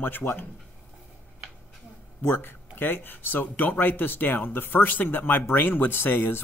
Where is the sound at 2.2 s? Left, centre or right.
Left.